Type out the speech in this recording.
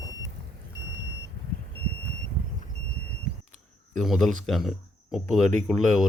இது முதல் ஸ்கேனு. 30 அடிக்குள்ளே ஒரு.